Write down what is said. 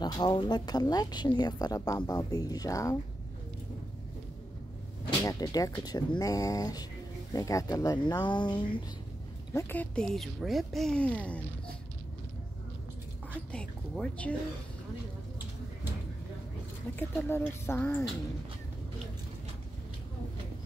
The whole little collection here for the bumblebees, y'all. They got the decorative mesh. They got the little gnomes. Look at these ribbons. Aren't they gorgeous? Look at the little signs.